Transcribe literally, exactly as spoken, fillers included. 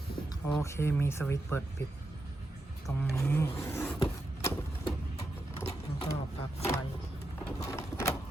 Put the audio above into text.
โอเค มีสวิตช์เปิดปิด ตรงนี้ แล้วก็ปลั๊กไฟ